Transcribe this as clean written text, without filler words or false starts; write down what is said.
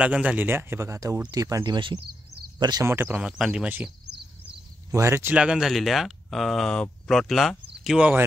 लागण झालेल्या, हे बघा आता उडते पांढरी माशी, बऱ्याचशा मोठ्या प्रमाणात पांढरी माशी. व्हायरसची लागण झालेल्या प्लॉटला किंवा.